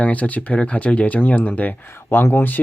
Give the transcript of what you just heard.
에서 집회를 가질 예정이었는데 완공.